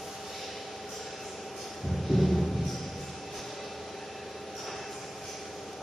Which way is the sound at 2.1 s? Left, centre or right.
Centre.